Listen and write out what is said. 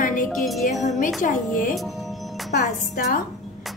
बनाने के लिए हमें चाहिए पास्ता।